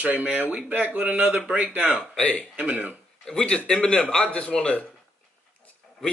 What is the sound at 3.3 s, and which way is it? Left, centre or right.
A man's voice, centre.